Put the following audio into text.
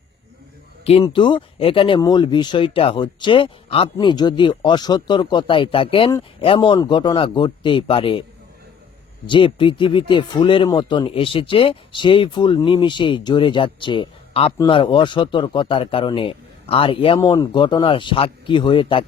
কিন্তু এখানে মূল বিষয়টা হচ্ছে, আপনি যদি অসতর্কতায় থাকেন এমন ঘটনা ঘটতেই পারে। যে পৃথিবীতে ফুলের মতন এসেছে সেই ফুল নিমিষেই ঝরে যাচ্ছে আপনার অসতর্কতার কারণে। আর এমন ঘটনার সাক্ষী হয়ে থাক।